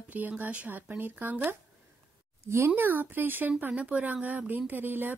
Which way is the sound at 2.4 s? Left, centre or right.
Right.